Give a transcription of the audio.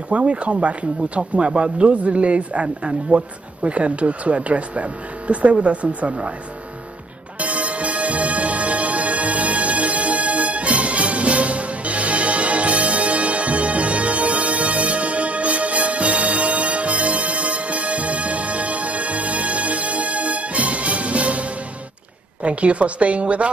When we come back, we will talk more about those delays and what we can do to address them. Just stay with us on Sunrise. Thank you for staying with us.